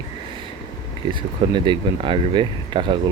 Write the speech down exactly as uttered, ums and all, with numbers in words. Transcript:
কিছুক্ষণে দেখবেন আসবে টাকাগুলো।